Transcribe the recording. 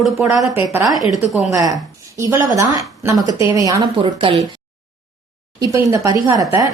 போடாத பேப்பரா எடுத்துக்கோங்க. இவ்வளவுதான் நமக்கு தேவையான பொருட்கள். இப்ப இந்த பரிகாரத்தை